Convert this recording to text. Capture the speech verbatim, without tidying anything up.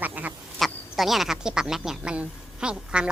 วัตต์นะครับ กับตัวเนี้ยนะครับที่ปรับ max เนี่ยมันให้ความ